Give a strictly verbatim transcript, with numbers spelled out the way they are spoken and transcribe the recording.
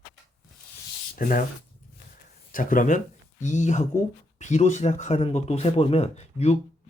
됐나요? 자, 그러면 이하고 B로 시작하는 것도 세보면 육,